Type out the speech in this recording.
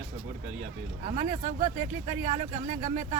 સગવડ કરી આપે એ લોકો? અમને સવગત એટલી કરી આલો કે અમને ગમે ત્યાં.